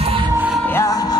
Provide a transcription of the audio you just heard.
Yeah.